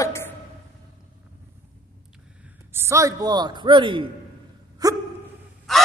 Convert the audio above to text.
Side block, ready.